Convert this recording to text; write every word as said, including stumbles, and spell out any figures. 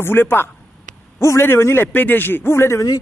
Voulez pas. Vous voulez devenir les P D G. Vous voulez devenir.